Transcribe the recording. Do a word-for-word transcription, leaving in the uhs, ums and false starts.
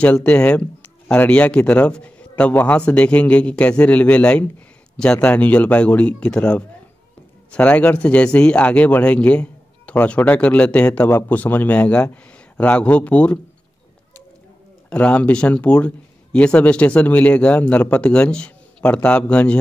चलते हैं अररिया की तरफ, तब वहाँ से देखेंगे कि कैसे रेलवे लाइन जाता है न्यू जलपाईगुड़ी की तरफ। सरायगढ़ से जैसे ही आगे बढ़ेंगे, थोड़ा छोटा कर लेते हैं तब आपको समझ में आएगा। राघोपुर, रामबिशनपुर, ये सब स्टेशन मिलेगा। नरपतगंज, प्रतापगंज।